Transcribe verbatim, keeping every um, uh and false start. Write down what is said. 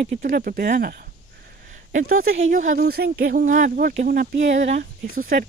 Título de propiedad, nada. Entonces ellos aducen que es un árbol, que es una piedra, que es su ser.